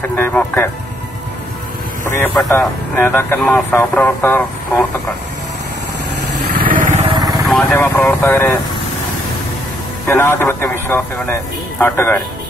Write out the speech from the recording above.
ഒക്കെ പ്രിയപ്പെട്ട നേതാക്കന്മാർ, സഹപ്രവർത്തകർ, സുഹൃത്തുക്കൾ, മാധ്യമപ്രവർത്തകരെ, ജനാധിപത്യ വിശ്വാസികളെ, നാട്ടുകാരെ.